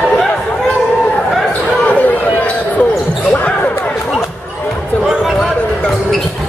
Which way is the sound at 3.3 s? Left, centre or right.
Left.